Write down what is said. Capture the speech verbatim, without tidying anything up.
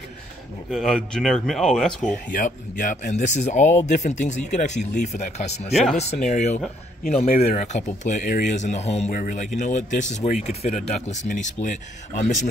Uh, generic. Oh, that's cool. Yep, yep. And this is all different things that you could actually leave for that customer. Yeah. So in this scenario, yep. you know, maybe there are a couple play areas in the home where we're like, you know what, this is where you could fit a ductless mini split. Um, Mister